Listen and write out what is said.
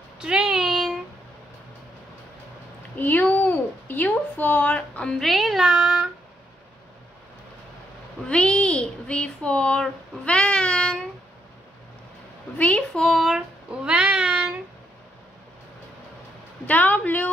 Train. U, U for umbrella. V, V for van. V for van. W.